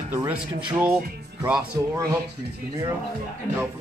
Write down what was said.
The wrist control, crossover hook for your Kimura. Now from